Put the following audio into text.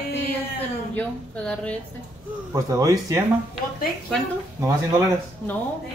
Sí, es el yo agarré ese. Pues te doy 100, ma. ¿Cuánto? Nomás $100. No.